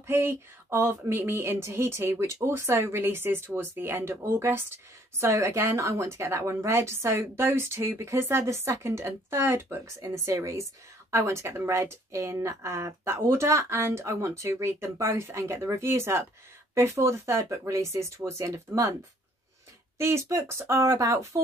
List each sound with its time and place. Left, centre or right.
0.0 s a sound: right
10.0 s a woman's voice: right
20.0 s a woman's voice: right